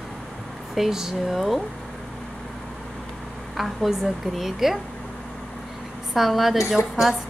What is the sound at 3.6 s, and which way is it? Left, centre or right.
A woman's voice, centre.